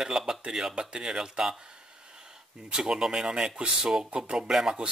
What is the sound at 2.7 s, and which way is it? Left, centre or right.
Speech, right.